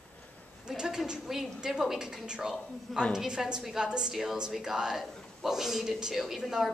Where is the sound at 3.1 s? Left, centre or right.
Centre.